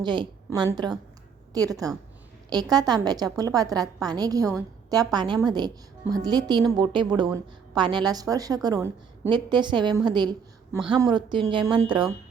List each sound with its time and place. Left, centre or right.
0.0 s a woman's voice: centre